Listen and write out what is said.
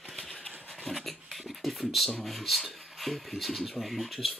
Like different sized earpieces as well, not just